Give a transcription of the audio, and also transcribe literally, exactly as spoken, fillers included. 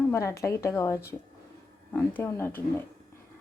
మరి అట్లా గిట్ట కావచ్చు, అంతే ఉన్నట్టుండే.